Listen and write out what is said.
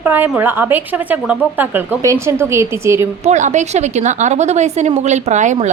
പ്രായമുള്ള അപേക്ഷ വെച്ച ഗുണഭോക്താക്കൾക്കും പെൻഷൻ തുക എത്തിച്ചേരും. ഇപ്പോൾ അപേക്ഷ വയ്ക്കുന്ന 60 വയസ്സിന് മുകളിൽ പ്രായമുള്ള